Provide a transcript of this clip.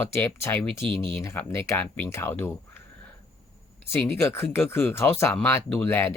เจฟใช้วิธีนี้นะครับในการปีนเขาดู สิ่งที่เกิดขึ้นก็คือเขาสามารถดูแล